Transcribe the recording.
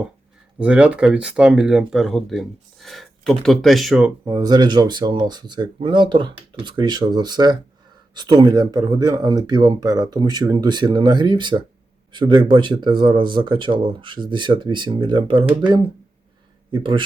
Зарядка від 100 мАч. Тобто те, що заряджався у нас цей акумулятор, тут, скоріше за все, 100 мАч, а не пів ампера, тому що він досі не нагрівся. Сюди, як бачите, зараз закачало 68 мАч і пройшло.